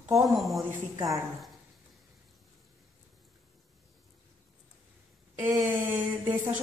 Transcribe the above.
Cómo modificarlo.